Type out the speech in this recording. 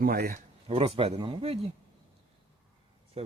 Має в розведеному виді. Це